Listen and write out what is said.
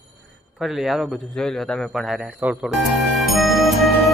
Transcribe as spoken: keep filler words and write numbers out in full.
ફરી લઈએ. હાલો, બધું જોઈ લો તમે પણ હારે થોડું થોડું.